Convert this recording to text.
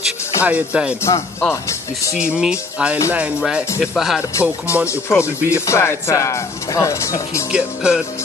Iodine. You see me, I ain't lying, right? If I had a Pokemon, it'd probably be a fire type. You can get purred.